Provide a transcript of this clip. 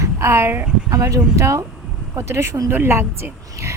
আর আমার রুমটাও কতটা সুন্দর লাগছে।